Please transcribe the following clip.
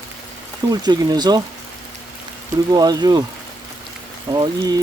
효율적이면서 그리고 아주 이